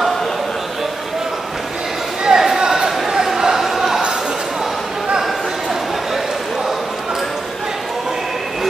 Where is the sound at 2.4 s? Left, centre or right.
Centre.